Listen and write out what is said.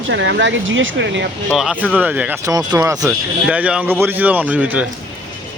সমস্যা নেই, আমরা আগে জিজ্ঞেস করে নিই আপনি। ও আছে তো, দেখা যায় কাস্টমার আছে, দেখা যায় অঙ্ক পরিচিত মানুষ ভিতরে।